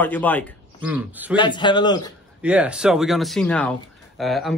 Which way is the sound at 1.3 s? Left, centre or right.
Centre.